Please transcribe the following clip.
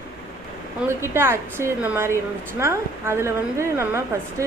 உங்ககிட்ட அச்சு இந்த மாதிரி இருந்துச்சுன்னா அதில் வந்து நம்ம ஃபஸ்ட்டு